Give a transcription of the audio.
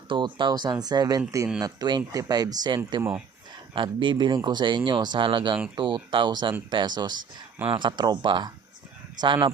2017 na 25 centimo at bibilhin ko sa inyo sa halagang 2,000 pesos, mga katropa. Sana.